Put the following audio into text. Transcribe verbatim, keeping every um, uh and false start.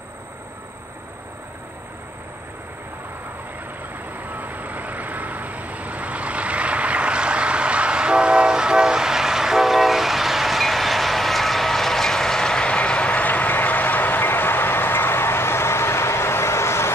(no speech)